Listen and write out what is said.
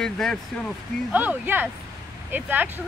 Version of this? Oh, yes. It's actually